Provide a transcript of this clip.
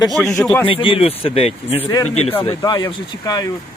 Що він же тут неділю сидить. Він же тут неділю сидить. Сирниками, Да, я вже чекаю.